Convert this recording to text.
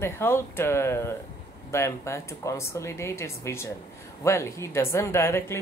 They helped the empire to consolidate its vision. Well, he doesn't directly